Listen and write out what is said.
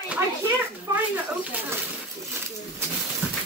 I can't find the open.